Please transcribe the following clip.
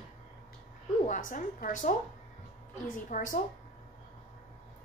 Ooh, awesome. Parcel. Easy parcel.